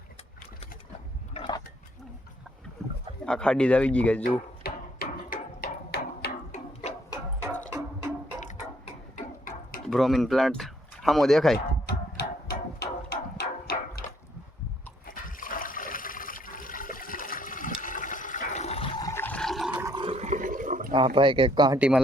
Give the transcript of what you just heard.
આ ખાડી જ આવી ગઈ ગાઈસ, જો. બ્રોમિન પ્લાન્ટ સામો દેખાય. હા ભાઈ, કે કાંટીમાં.